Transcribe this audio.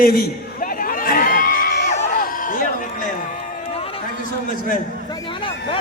Devi. നീയാണോ മക്കളെ? Thank you so much, man.